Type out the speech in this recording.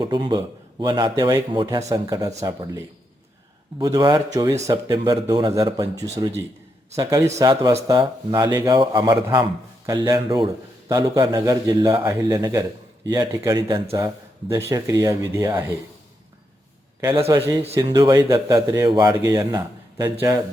कुटुंब व नातेवाईक मोठ्या संकटात सापडले. बुधवार 24 सप्टेंबर 2025 रोजी सकाळी 7 वाजता नालेगाव अमरधाम, कल्याण रोड, तालुका नगर, जिल्हा अहिल्यानगर या ठिकाणी त्यांचा दशक्रिया विधी आहे. कैलासवासी सिंधुबाई दत्तात्रय वाडगे यांना त्यांच्या.